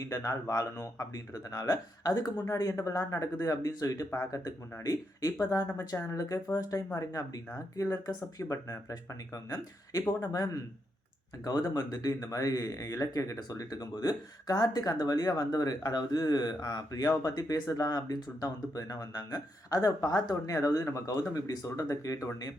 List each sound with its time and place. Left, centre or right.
0.0 s speech: left